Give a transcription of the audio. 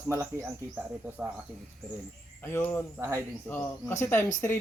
Malaki ang kita rito sa aking experience. Ayun. Sa high density. Oh, kasi times 3.